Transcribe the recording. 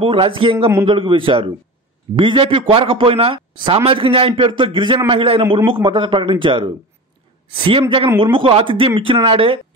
రాజకీయంగా ముందడుగు వేశారు. బీజేపీ కోరకపోయినా సామాజిక న్యాయం పేరుతో గిరిజన మహిళ అయిన ముర్ముకు మద్దతు ప్రకటించారు. సీఎం జగన్ ముర్ముకు ఆతిథ్యం ఇచ్చిన నాడే.